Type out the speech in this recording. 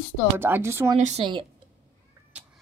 Start, I just want to say.